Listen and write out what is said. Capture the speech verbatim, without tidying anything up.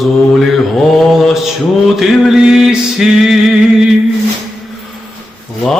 Зозулі голос чути в лісі.